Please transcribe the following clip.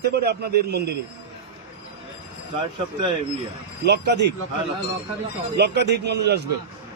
পারে আপনাদের মন্দিরে? 4 সপ্তাহে লক্ষাধিক লক্ষাধিক মানুষ আসবে।